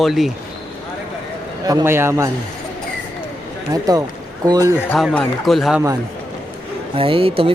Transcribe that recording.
Oli. Pangmayaman. Ito, Cool Haman, Cool Haman. Ay,